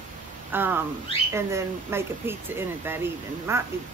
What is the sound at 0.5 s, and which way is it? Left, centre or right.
A woman's voice, centre.